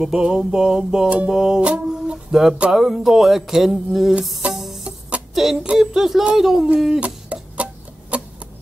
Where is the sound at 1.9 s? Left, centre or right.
Centre.